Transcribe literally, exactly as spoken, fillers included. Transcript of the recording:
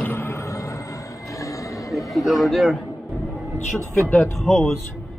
Take it over there. It should fit that hose.